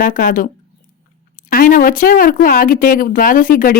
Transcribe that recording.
కాదు. ఆయన వచ్చే వరకు ఆగితే ద్వాదశి గడి.